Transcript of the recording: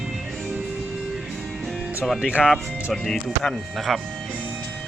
สวัสดีครับ สวัสดีทุกท่านนะครับ